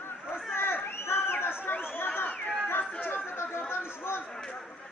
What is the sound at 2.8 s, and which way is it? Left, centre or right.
Chatter, left.